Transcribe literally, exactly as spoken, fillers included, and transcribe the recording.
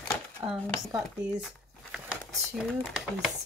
Um, so I got these two piece.